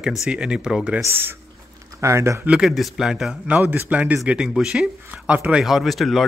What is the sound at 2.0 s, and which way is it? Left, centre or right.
Speech, right.